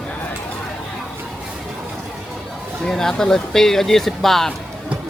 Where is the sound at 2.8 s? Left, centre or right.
Centre.